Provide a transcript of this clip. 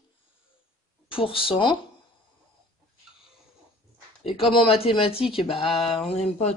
Et comme en mathématiques, bah, on n'aime pas